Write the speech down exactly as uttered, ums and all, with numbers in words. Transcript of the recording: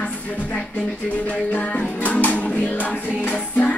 Switch back then through the line. Moon belongs to the sun.